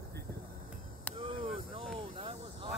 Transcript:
Dude, no, that was hot.